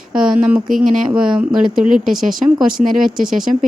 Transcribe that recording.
നമുക്ക് ഇങ്ങനെ വെളുത്തുള്ളി ഇട്ട ശേഷം കുറച്ച് നേരം വെച്ച ശേഷം.